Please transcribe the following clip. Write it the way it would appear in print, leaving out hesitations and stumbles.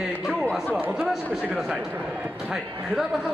今日明日はおとなしくしてください。はい、クラブハウ